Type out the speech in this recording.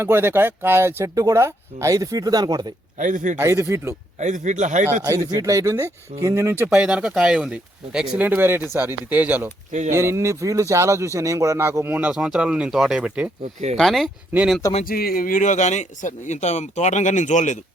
కూడా అదే కాయ చెట్టు కూడా 5 ఫీట్లు దానికి ఉంటుంది. 5 ఫీట్లు. 5 ఫీట్లు. 5 ఫీట్ల హైట్. 5 ఫీట్ల హైట్ ఉంది. కింది నుంచి పై దాకా కాయ ఉంది. Excellent variety sir ఇది తేజాలో. నేను ఇన్ని ఫీల్డ్ చాలా చూసాను. నేను కూడా నాకు 3-4 సంవత్సరాలు నేను తోట పెట్టి, కానీ నేను ఇంత మంచి వీడియో కానీ ఇంత తోటను కానీ నేను చూడలేదు.